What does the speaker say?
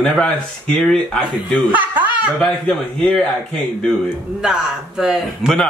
Whenever I hear it, I can do it. But if I don't hear it, I can't do it. Nah, but. But nah.